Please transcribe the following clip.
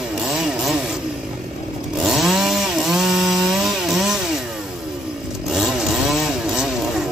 (no speech)